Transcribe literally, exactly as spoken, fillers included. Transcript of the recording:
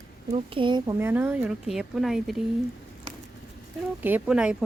이렇게 보면은 이렇게 예쁜 아이들이 이렇게 예쁜 아이.